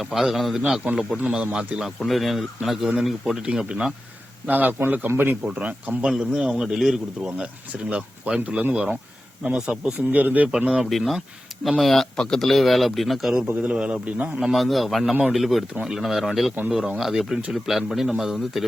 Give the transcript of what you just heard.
பாதை கலந்துட்டுனா அக்கௌண்ட்டில் போட்டு நம்ம அதை மாற்றிக்கலாம். அக்கௌண்ட்டில் எனக்கு வந்து நீங்கள் போட்டுட்டீங்க அப்படின்னா நாங்கள் அக்கௌண்ட்டில் கம்பெனி போட்டுருவேன். கம்பெனிலேருந்து அவங்க டெலிவரி கொடுத்துருவாங்க. சரிங்களா? கோயம்புத்தூர்லேருந்து வரோம். நம்ம சப்போஸ் இங்கேருந்தே பண்ணுவோம் அப்படின்னா, நம்ம பக்கத்துலேயே வேலை அப்படின்னா, கரூர் பக்கத்தில் வேலை அப்படின்னா நம்ம வந்து நம்ம வண்டியில் போய் எடுத்துருவோம். இல்லைன்னா வேறு வண்டியில் கொண்டு வருவாங்க. அது எப்படின்னு சொல்லி பிளான் பண்ணி நம்ம அதை வந்து தெளிவாக.